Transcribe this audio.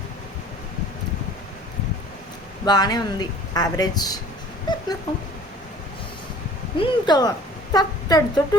బాగానే ఉంది, యావరేజ్. ఇంకా.